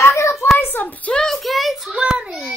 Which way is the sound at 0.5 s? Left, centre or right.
Left.